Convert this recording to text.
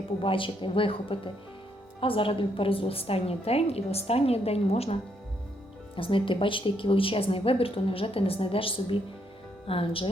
Побачити, вихопити. А зараз передостанній день, і в останній день можна знайти. Бачите, який величезний вибір, то невже ти не знайдеш собі.